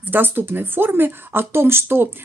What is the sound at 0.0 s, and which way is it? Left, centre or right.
Speech, right.